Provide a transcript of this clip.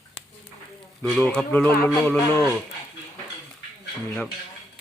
โลโลครับโลโลโลโลโลโล นี่ครับ